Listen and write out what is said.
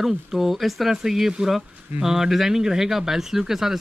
तो इस तरह से ये पूरा डिजाइनिंग रहेगा बेल स्लीव के साथ।